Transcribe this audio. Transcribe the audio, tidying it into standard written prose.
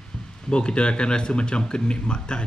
Baru kita akan rasa macam kenikmatan.